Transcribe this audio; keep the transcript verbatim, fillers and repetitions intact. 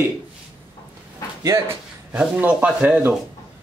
ياك؟ هاد النقاط هادو.